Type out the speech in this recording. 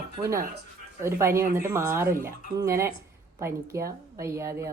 അപ്പൂന് ഒരു പനി വന്നിട്ട് മാറില്ല, ഇങ്ങനെ പനിക്കുക, വയ്യാതെ.